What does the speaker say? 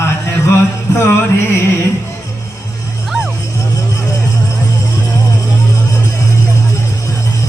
বন্ধু রে।